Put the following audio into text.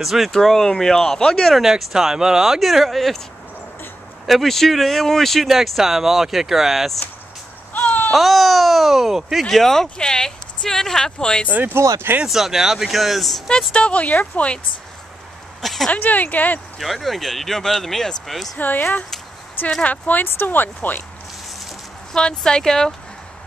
It's really throwing me off. I'll get her next time. I'll get her if we shoot it when we shoot next time. I'll kick her ass. Oh, here you go. Okay, 2.5 points. Let me pull my pants up now because that's double your points. I'm doing good. You are doing good. You're doing better than me, I suppose. Hell yeah. 2.5 points to 1 point. Come on, Psycho.